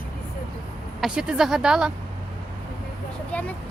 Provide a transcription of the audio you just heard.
А що ти загадала? Щоб я не